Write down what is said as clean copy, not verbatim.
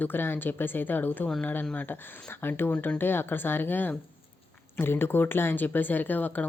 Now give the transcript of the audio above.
ఎందుకురా అని చెప్పేసి అయితే అడుగుతూ ఉన్నాడనమాట. అంటూ ఉంటుంటే అక్కడసారిగా 2 కోట్ల అని చెప్పేసరికి అక్కడ.